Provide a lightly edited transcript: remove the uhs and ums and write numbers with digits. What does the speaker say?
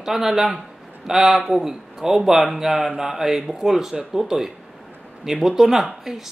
Tana lang na ako kauban nga na ay bukol sa tutoy. Nibuto na. Ay.